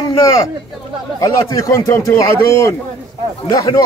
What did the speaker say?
التي كنتم توعدون. نحن.